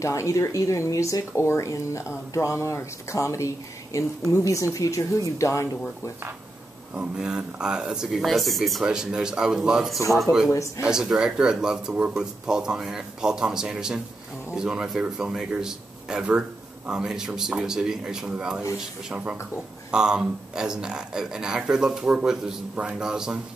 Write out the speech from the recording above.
Either in music or in drama or comedy, in movies in future, who are you dying to work with? Oh man, that's a good question. I would love to work with, as a director, I'd love to work with Paul Thomas Anderson. Oh. He's one of my favorite filmmakers ever. And he's from Studio City, or he's from the Valley, which I'm from. Cool. As an actor, I'd love to work with is Ryan Gosling.